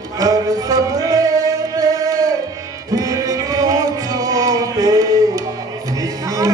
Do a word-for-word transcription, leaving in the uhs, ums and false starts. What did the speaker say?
कर सब देते फिर क्यों छूटे।